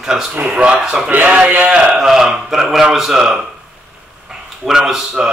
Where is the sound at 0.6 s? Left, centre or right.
Centre.